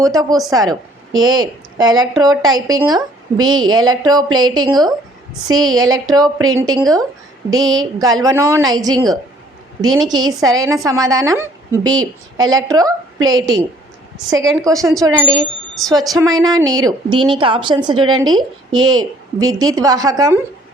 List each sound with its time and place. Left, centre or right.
0.0 s a woman's voice: centre
14.3 s a woman's voice: centre